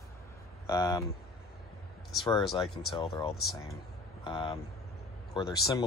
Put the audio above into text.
As far as I can tell, they're all the same. Or they're similar.